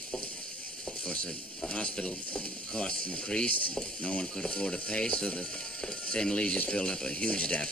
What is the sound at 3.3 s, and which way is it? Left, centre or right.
Speech, left.